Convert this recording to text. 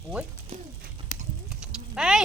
โอ้ย ไป